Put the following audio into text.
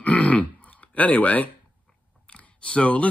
Anyway, so